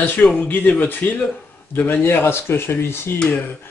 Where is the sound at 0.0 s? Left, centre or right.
Left.